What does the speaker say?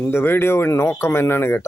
இந்த வீடியோவின் நோக்கம் என்னன்னு கேட்டால்,